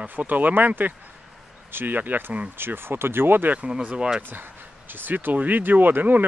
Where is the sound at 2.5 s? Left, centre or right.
Right.